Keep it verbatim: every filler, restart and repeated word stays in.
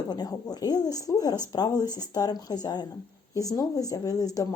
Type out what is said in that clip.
Вони говорили, слуги розправились із старим хазяїном і знову з'явились до.